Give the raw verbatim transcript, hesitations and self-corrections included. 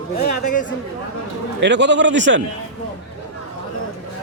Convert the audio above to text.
এটা কত করে দিচ্ছেন?